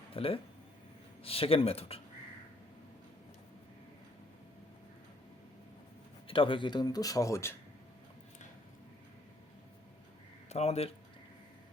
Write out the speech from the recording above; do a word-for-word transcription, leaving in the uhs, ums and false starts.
তাহলে second method, এটা অপেক্ষাকৃত কিন্তু সহজ। তাহলে আমাদের।